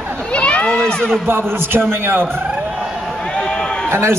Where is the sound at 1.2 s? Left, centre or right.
Right.